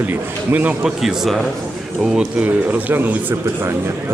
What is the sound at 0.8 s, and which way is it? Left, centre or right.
Speech, centre.